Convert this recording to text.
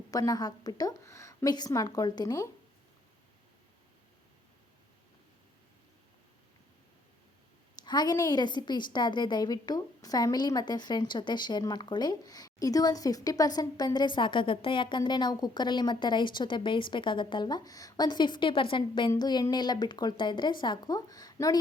ಉಪ್ಪನ್ನು ಹಾಕಿಬಿಟ್ಟು ಮಿಕ್ಸ್ ಮಾಡ್ಕೊಳ್ತೀನಿ. ಹಾಗೆಯೇ ಈ ರೆಸಿಪಿ ಇಷ್ಟ ಆದರೆ ದಯವಿಟ್ಟು ಫ್ಯಾಮಿಲಿ ಮತ್ತು ಫ್ರೆಂಡ್ಸ್ ಜೊತೆ ಶೇರ್ ಮಾಡ್ಕೊಳ್ಳಿ. ಇದು ಒಂದು 50% ಬೆಂದರೆ ಸಾಕಾಗುತ್ತೆ, ಯಾಕಂದರೆ ನಾವು ಕುಕ್ಕರಲ್ಲಿ ಮತ್ತು ರೈಸ್ ಜೊತೆ ಬೇಯಿಸಬೇಕಾಗತ್ತಲ್ವ. ಒಂದು 50% ಬೆಂದು ಎಣ್ಣೆ ಎಲ್ಲ ಬಿಟ್ಕೊಳ್ತಾ ಇದ್ದರೆ ಸಾಕು. ನೋಡಿ.